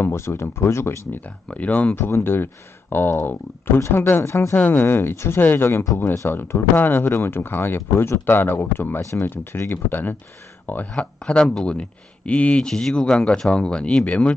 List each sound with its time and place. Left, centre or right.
0.0 s speech: left
1.5 s speech: left
2.0 s speech: left
4.6 s speech: left
11.0 s speech: centre